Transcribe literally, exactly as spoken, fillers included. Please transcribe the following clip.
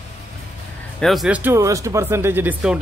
ಎಷ್ಟು ಎಷ್ಟು percentage discount?